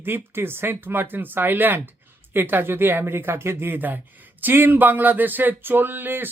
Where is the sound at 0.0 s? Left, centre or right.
Right.